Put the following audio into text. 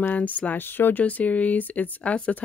Romance slash shoujo series. It's as the